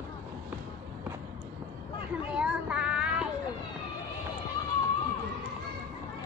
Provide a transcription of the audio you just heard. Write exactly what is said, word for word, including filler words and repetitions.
没有来。